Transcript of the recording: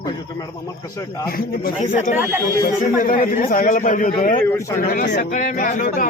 पाहिजे होतं मॅडम, आम्हाला कसं बसेस येताना तुम्ही सांगायला पाहिजे होतं. सकाळी आम्ही आलो होतो.